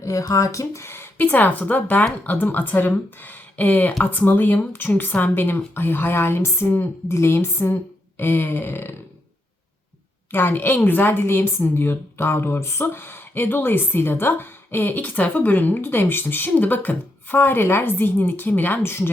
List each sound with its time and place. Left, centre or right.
0.0 s speech: left
0.9 s a woman's voice: left
10.3 s a woman's voice: left